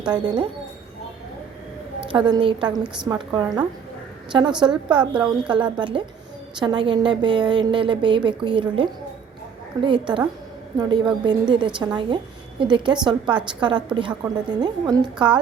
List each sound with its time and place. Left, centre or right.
0.0 s speech: centre
2.1 s a woman's voice: centre